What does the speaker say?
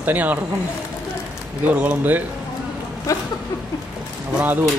தனியாக ஆர்டர் பண்ணோம். இது ஒரு குழம்பு, அப்புறம் அது ஒரு.